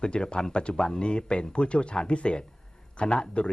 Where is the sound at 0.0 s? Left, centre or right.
Left.